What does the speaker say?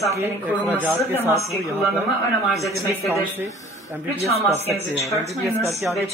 Mesafenin korunması ve maske kullanımı önem arz etmektedir. Lütfen maskenizi çıkartmayınız ve